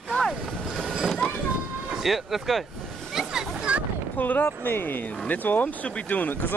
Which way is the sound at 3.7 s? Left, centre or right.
Right.